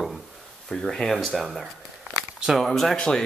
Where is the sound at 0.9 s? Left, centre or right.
Centre.